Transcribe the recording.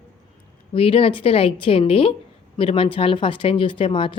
Video నచ్చితే like చేయండి. మీరు మన channel first time చూస్తే మాత్రం.